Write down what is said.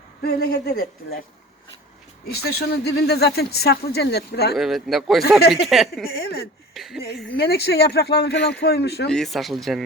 Böyle heder ettiler. İşte şunun dibinde zaten saklı cennet bura. Evet, ne koysa biter. Evet. Menekşe yapraklarını falan koymuşum. İyi saklı cennet.